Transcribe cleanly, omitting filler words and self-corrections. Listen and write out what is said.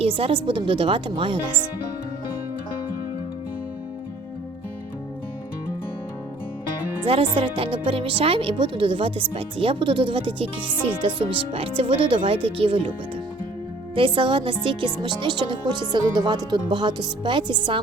І зараз будемо додавати майонез. Зараз ретельно перемішаємо і будемо додавати спеції. Я буду додавати тільки сіль та суміш перців, ви додавайте, які ви любите. Цей салат настільки смачний, що не хочеться додавати тут багато спецій, сам.